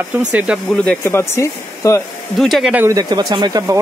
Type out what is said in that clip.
Bathroom set গুলো দেখতে পাচ্ছি। তো দুইটা ক্যাটাগরি দেখতে পাচ্ছি আমরা, একটা।